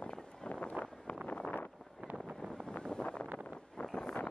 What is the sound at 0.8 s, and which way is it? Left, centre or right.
Vehicle, right.